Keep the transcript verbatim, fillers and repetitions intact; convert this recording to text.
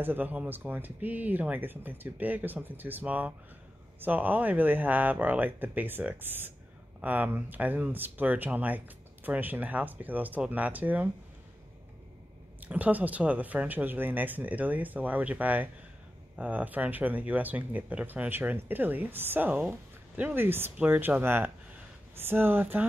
Of the home is going to be. You don't want to get something too big or something too small. So all I really have are like the basics. Um, I didn't splurge on like furnishing the house because I was told not to. And plus I was told that the furniture was really nice in Italy, so why would you buy uh, furniture in the U S when you can get better furniture in Italy? So didn't really splurge on that. So I found